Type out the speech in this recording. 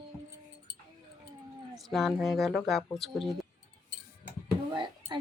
স্নান হয়ে গেল, গা পুচ করিয়ে।